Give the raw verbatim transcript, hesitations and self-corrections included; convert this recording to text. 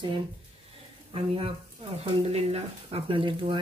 আমি আলহামদুলিল্লাহ আপনাদের দোয়ায়।